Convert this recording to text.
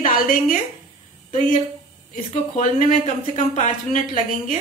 डाल देंगे तो ये इसको खोलने में कम से कम 5 मिनट लगेंगे।